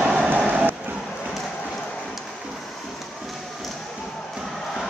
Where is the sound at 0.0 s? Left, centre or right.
Centre.